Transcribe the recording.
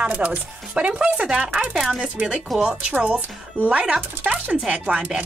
Out of those. But in place of that, I found this really cool Trolls Light Up Fashion Tag blind bag.